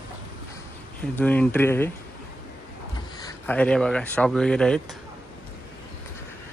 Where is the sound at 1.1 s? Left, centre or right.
Centre.